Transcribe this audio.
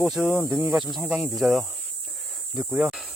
이곳은 능이가 좀 상당히 늦어요. 늦고요.